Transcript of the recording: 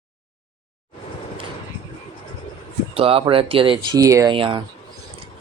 તો આપણે અત્યારે છીએ અહીંયા.